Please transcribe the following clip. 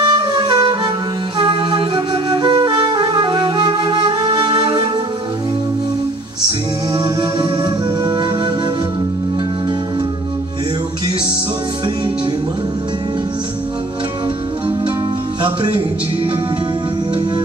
Sim, eu que sofri demais, aprendi.